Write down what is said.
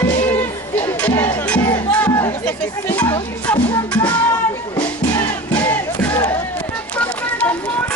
Ça fait 5 ans.